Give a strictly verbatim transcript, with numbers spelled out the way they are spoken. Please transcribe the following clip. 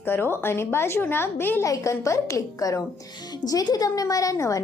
કરો અને બાજુના બેલ આઇકન પર ક્લિક કરો, જેથી તમને મારા નવા